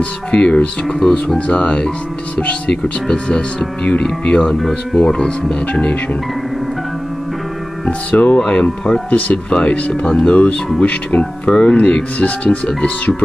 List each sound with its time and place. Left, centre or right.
0.3 s speech: left
0.8 s speech: centre
1.5 s speech: left
4.5 s speech: centre
4.9 s speech: centre
7.8 s speech: left